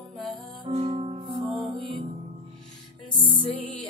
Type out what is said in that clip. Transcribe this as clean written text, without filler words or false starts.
My love for you and see.